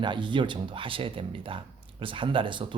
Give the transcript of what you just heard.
2개월 정도 하셔야 됩니다. 그래서 한 달에서 두